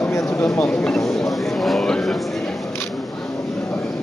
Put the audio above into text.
Mehr zu dann machen, genau. Oh, ja.